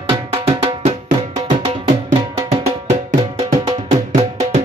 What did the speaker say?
(no speech)